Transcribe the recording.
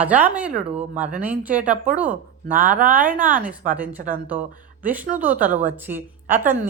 అజామీలుడు మరణించేటప్పుడు నారాయణ అని స్మరించడంతో విష్ణుదూతలు వచ్చి అతన్ని